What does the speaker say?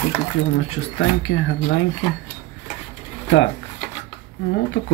Таке воно чистеньке, гарненьке. Так. Ну, тако.